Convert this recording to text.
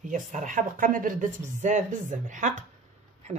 هي الصراحة بقى ما بردت بزاف بزاف الحق. حنا.